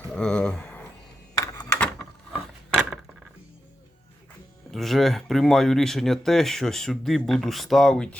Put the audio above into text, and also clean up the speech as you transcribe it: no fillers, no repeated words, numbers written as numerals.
Вже приймаю рішення те, що сюди буду ставити.